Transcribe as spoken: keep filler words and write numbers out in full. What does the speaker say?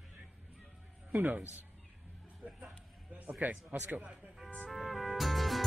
Who knows? Okay, let's go.